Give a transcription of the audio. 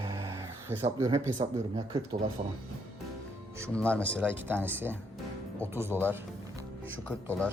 Hesaplıyorum, hep hesaplıyorum ya, 40 dolar falan. Şunlar mesela iki tanesi 30 dolar. Şu 40 dolar.